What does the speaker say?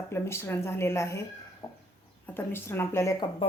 आपलं मिश्रण झालेलं आहे. आता मिश्रण आपल्याला एका.